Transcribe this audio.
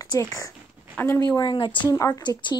I'm going to be wearing a Team Arctic